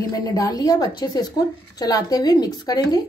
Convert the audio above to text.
ये मैंने डाल लिया। अब अच्छे से इसको चलाते हुए मिक्स करेंगे।